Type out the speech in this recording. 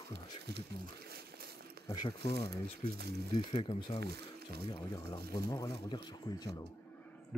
C'est complètement ouf. À chaque fois, une espèce d'effet comme ça où, tiens, regarde, regarde, l'arbre mort là, regarde sur quoi il tient là-haut.